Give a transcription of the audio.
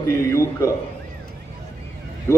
ಯುವಕ.